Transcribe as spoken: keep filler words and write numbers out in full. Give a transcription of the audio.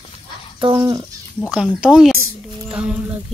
Tong. Bukan tong ya. Tahu lagi.